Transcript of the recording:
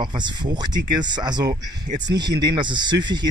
Auch was Fruchtiges, also jetzt nicht in dem, dass es süffig